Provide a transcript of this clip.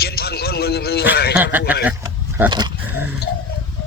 7,000 คน คนยังให้จับคู่ให้